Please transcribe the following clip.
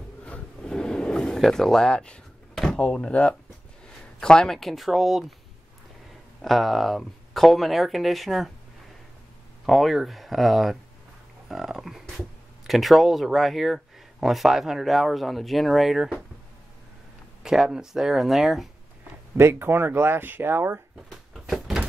Got the latch holding it up. Climate controlled, Coleman air conditioner. All your controls are right here. Only 500 hours on the generator. Cabinets there and there. Big corner glass shower.